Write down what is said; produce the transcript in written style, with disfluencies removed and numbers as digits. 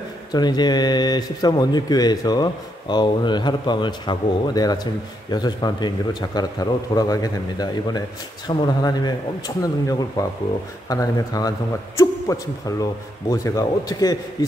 저는 이제 13 원주교회에서 오늘 하룻밤을 자고 내일 아침 6시 반 비행기로 자카르타로 돌아가게 됩니다. 이번에 참으로 하나님의 엄청난 능력을 보았고요. 하나님의 강한 손과 쭉 뻗친 팔로 모세가 어떻게 이